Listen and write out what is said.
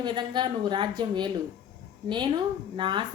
విధంగా నువ్వు రాజ్యం వేలు, నేను నా.